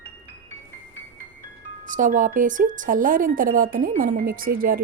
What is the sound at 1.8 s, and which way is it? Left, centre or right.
A woman's voice, right.